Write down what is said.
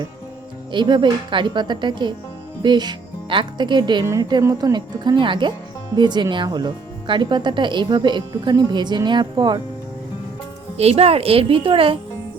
এইভাবে কারি পাতাটাকে বেশ 1 থেকে 1.5 মিনিটের মতন একটুখানি আগে ভেজে নেওয়া হলো। কারি পাতাটা এইভাবে একটুখানি ভেজে নেওয়ার পর এইবার এর ভিতরে